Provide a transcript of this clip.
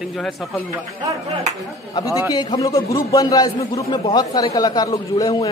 जो है सफल हुआ। अभी देखिए एक हम लोग का ग्रुप बन रहा है, इसमें ग्रुप में बहुत सारे कलाकार लोग जुड़े हुए हैं।